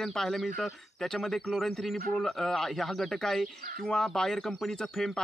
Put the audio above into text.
पाहायला मिळतं, त्याच्यामध्ये क्लोरेन्थ्रिनिप्रोल हा घटक आहे किंवा बायर कंपनीचं फेम.